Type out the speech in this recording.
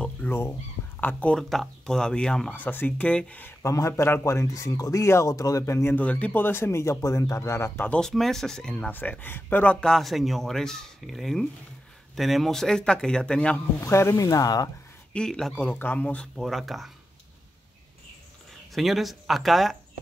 Lo acorta todavía más. Así que vamos a esperar 45 días, otro dependiendo del tipo de semilla pueden tardar hasta 2 meses en nacer. Pero acá, señores, miren, tenemos esta que ya tenía germinada y la colocamos por acá. Señores, acá